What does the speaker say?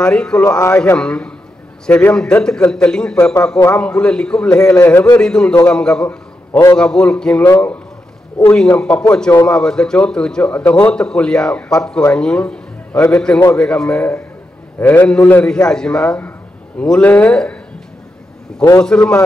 Ari kulo ahyam sebiam dat kal teling papa ko ham bule likub lehe le hebe ridung dogam gab ho gabul kinlo ui ngam papo choma ba da cho tu cho da ho te kulia pat ko ani he bete ngo begam he nule riha jima ngule gosur ma.